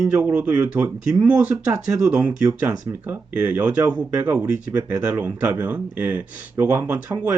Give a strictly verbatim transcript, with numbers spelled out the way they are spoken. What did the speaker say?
개인적으로도 요 도- 뒷모습 자체도 너무 귀엽지 않습니까? 예, 여자 후배가 우리 집에 배달을 온다면, 예, 요거 한번 참고해.